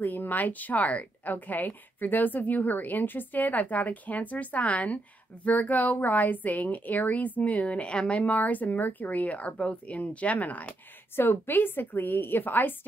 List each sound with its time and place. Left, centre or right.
0.0 s a woman's voice: left
11.1 s a woman's voice: left